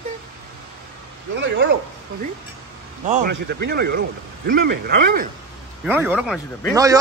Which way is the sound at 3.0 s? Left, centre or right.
Right.